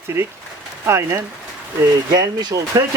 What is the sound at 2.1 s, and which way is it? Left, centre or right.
Speech, right.